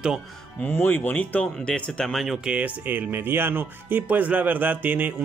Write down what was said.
Muy bonito, de este tamaño que es el mediano, y pues la verdad tiene